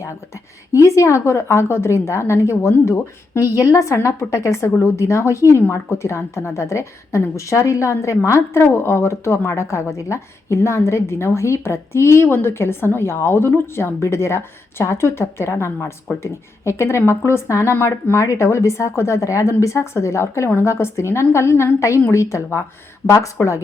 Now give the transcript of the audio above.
ಆಗುತ್ತೆ. ಈಸಿ ಆಗೋದ್ರಿಂದ ನನಗೆ ಒಂದು ಈ ಎಲ್ಲ ಸಣ್ಣ ಪುಟ್ಟ ಕೆಲಸಗಳು ದಿನ ಹೋಗಿ ನೀವು ಮಾಡ್ಕೋತೀರಾ ಅಂತನ್ನೋದಾದರೆ, ನನಗೆ ಹುಷಾರಿಲ್ಲ ಅಂದರೆ ಮಾತ್ರ ಹೊರತು ಮಾಡೋಕ್ಕಾಗೋದಿಲ್ಲ. ಇಲ್ಲ ಅಂದರೆ ದಿನವಹಿ ಪ್ರತಿ ಒಂದು ಕೆಲಸನೂ ಯಾವುದೂ ಬಿಡದಿರ, ಚಾಚು ತಪ್ಪದಿರ ನಾನು ಮಾಡಿಸ್ಕೊಳ್ತೀನಿ. ಯಾಕೆಂದರೆ ಮಕ್ಕಳು ಸ್ನಾನ ಮಾಡಿ ಮಾಡಿ ಟವಲ್ ಬಿಸಾಕೋದಾದರೆ ಅದನ್ನು ಬಿಸಾಕ್ಸೋದಿಲ್ಲ, ಅವ್ರ ಕೈಲಿ ಒಣಗಾಕಿಸ್ತೀನಿ. ನನಗೆ ಅಲ್ಲಿ ನನ್ನ ಟೈಮ್ ಉಳಿಯುತ್ತಲ್ವಾ ಬಾಕ್ಸ್ಗಳಾಗಿ.